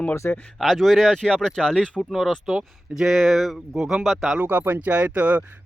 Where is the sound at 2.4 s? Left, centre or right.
Centre.